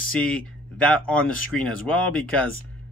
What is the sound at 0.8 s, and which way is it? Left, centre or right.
Speech, centre.